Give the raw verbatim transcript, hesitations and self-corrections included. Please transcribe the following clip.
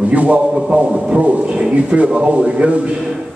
When you walk up on the porch and you feel the Holy Ghost,